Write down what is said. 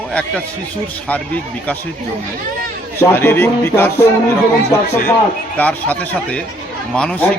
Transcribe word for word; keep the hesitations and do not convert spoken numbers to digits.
একটা শিশুর সার্বিক বিকাশের জন্য শারীরিক বিকাশ যেরকম হচ্ছে, তার সাথে সাথে মানসিক।